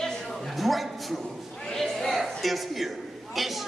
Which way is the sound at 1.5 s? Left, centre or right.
Centre.